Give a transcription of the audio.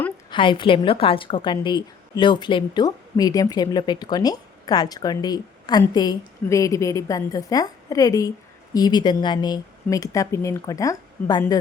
High ఫ్లేమ్లో కాల్చుకోకండి, లో flame to medium ఫ్లేమ్లో పెట్టుకొని కాల్చుకోండి. అంతే, వేడి వేడి బందోస రెడీ. ఈ విధంగానే మిగతా పిండిని కూడా బందోస.